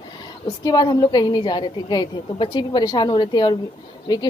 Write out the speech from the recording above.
उसके बाद हम लोग कहीं नहीं जा रहे थे, गए थे तो बच्चे भी परेशान हो रहे थे और वेकेशन।